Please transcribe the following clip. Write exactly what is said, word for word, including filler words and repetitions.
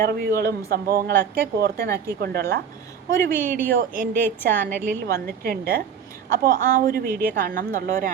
ഇന്റർവ്യൂകളും സംഭവങ്ങളൊക്കെ കോർത്തിണക്കിക്കൊണ്ടുള്ള ഒരു വീഡിയോ എന്റെ ചാനലിൽ വന്നിട്ടുണ്ട്. അപ്പോൾ ആ ഒരു വീഡിയോ കാണണം എന്നുള്ളവരാണ്.